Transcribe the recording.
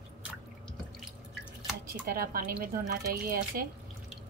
अच्छी तरह पानी में धोना चाहिए ऐसे।